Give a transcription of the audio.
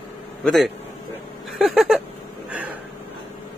Betul?